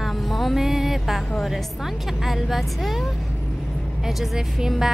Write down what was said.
حمام بهارستان که البته اجازه فیلم.